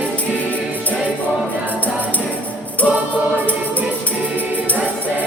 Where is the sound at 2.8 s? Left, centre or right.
Left.